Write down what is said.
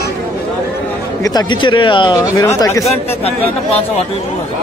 ఇంకా తగ్గించారు మీరు? తగ్గిస్తే.